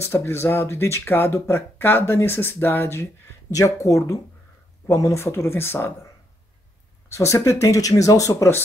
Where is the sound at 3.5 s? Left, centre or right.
Left.